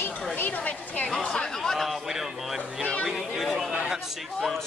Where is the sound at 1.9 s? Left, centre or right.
Centre.